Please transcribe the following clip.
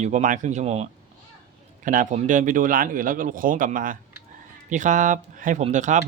อยู่ประมาณครึ่งชั่วโมงอะ ขนาดผมเดินไปดูร้านอื่นแล้วก็โค้งกลับมา พี่ครับ ให้ผมเถอะครับ